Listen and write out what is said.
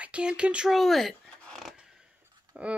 I can't control it.